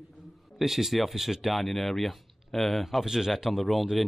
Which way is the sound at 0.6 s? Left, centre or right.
Centre.